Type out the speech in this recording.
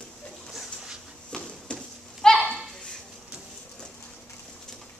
Hey!